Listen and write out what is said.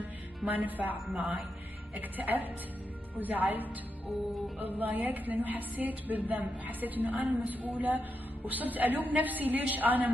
ما نفع معاي. اكتئبت وزعلت واتضايقت لأنه حسيت بالذنب وحسيت إنه أنا المسؤولة، وصرت ألوم نفسي ليش أنا.